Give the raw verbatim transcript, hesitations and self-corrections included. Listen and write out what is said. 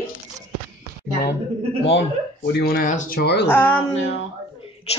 Mom, Mom, what do you want to ask Charlie? Um, No.